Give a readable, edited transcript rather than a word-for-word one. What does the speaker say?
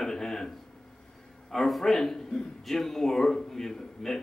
Hands. Our friend, Jim Moore, whom you've met.